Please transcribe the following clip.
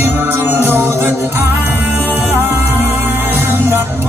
To know that I'm not.